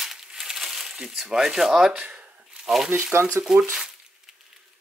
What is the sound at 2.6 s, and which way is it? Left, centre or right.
Speech, centre.